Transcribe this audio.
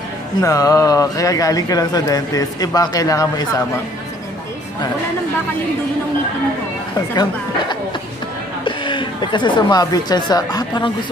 No, kaya galing ka lang sa dentist. Iba ang kailangan mo isama. Sa dentist? Ah. Wala nang bakal yung dulo ng ngipin ko. Sa baba. Eh, kasi sumabit siya sa, parang gusto.